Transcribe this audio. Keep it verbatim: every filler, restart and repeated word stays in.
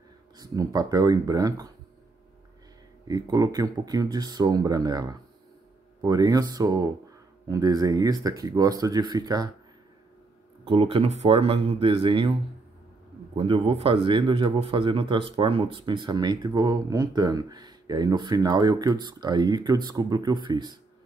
no papel em branco e coloquei um pouquinho de sombra nela. Porém, eu sou um desenhista que gosta de ficar colocando formas no desenho. Quando eu vou fazendo, eu já vou fazendo outras formas, outros pensamentos e vou montando. E aí no final eu que eu, aí que eu descubro o que eu fiz.